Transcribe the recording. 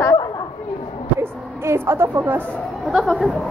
It's autofocus. Autofocus.